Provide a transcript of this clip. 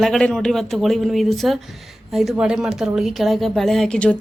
ಕೆಳಗಡೆ ನೋಡ್ರಿ, ಇವತ್ತು ಹೋಳಿ ಹುಣ್ಣಿಮೆ ದಿವಸ ಇದು ಮಾಡೇ ಮಾಡ್ತಾರೆ ಹೋಳಿಗೆ. ಕೆಳಗೆ ಬ್ಯಾಳೆ ಹಾಕಿ ಜ್ಯೋತಿ.